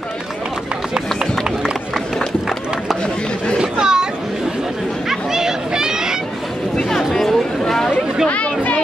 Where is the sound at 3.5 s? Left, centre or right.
Centre.